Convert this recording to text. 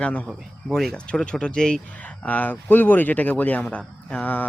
লাগানো হবে। বড়ি গাছ ছোট ছোট যেই কুলবড়ি যেটাকে বলি আমরা।